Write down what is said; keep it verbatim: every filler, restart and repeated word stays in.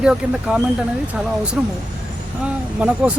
Video కింద comment అనేది చాలా అవసరము. ఆ, మన కోసం.